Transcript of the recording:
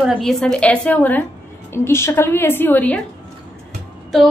और अब ये सब ऐसे हो रहा है, इनकी शक्ल भी ऐसी हो रही है। तो।